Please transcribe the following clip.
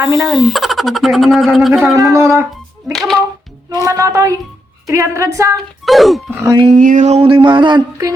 Amin na. May manata na kasama na ra. Di ka mo. No man atoy. 300 sa. Ay, ako na manan.